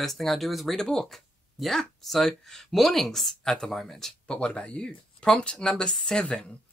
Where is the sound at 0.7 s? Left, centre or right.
Centre.